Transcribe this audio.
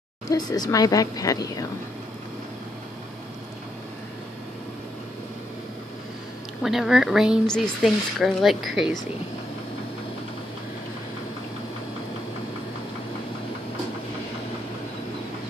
This is my back patio. Whenever it rains, these things grow like crazy.